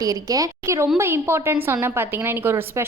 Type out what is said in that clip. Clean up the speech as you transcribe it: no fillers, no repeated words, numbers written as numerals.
இருக்கேன். ரொம்ப இம்பார்ட்டன்ட் சொன்ன பார்த்தீங்கன்னா இன்றைக்கி ஒரு ஸ்பெஷல்.